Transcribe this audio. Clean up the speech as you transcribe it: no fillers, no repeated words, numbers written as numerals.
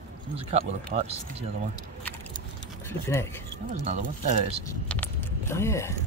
There's a couple of the pipes. There's the other one. Flipping heck. There was another one. There it is. Oh yeah.